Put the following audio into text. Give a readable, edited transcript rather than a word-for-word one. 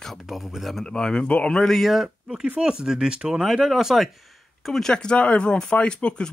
Can't be bothered with them at the moment, but I'm really looking forward to doing this Tournado. I say, come and check us out over on Facebook as